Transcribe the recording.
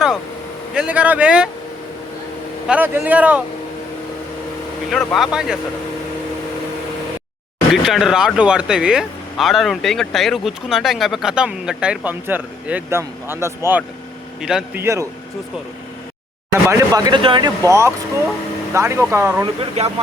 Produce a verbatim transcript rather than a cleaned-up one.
జల్దీ కరో బే, కరో జల్దీ కరో. పిల్లోడు బాగా పని చేస్తాడు. ఇట్లాంటి రాడ్లు పడతాయి ఆడాడు ఉంటే ఇంకా టైర్ గుచ్చుకుందంటే ఇంకా అయిపోయి కథం, ఇంకా tyre puncture ఏకదమ్ on the spot. ఇట్లాంటి తీయరు, చూసుకోరు. నా బండి బకెట్ చూడండి, బాక్స్కు దానికి ఒక రెండు ఫీట్లు గ్యాప్.